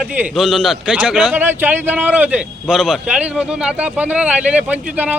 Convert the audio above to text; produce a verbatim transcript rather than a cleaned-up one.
दोन दोन दात. काही छकडं? आपल्याकडे चाळीस जनावर होते. बरोबर. चाळीस मधून आता पंधरा राहिलेले, पंचवीस जनावर.